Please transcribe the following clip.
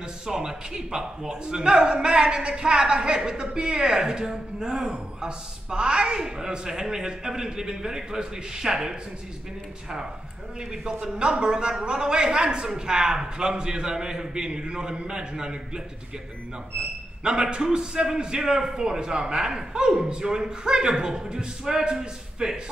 The sauna. Keep up, Watson. No, the man in the cab ahead with the beard. I don't know. A spy? Well, Sir Henry has evidently been very closely shadowed since he's been in town. If only we'd got the number of that runaway hansom cab. Clumsy as I may have been, you do not imagine I neglected to get the number. Number 2704 is our man. Holmes, you're incredible. Would you swear to his face?